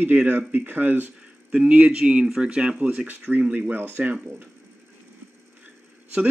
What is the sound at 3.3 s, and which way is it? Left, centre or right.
Speech, right.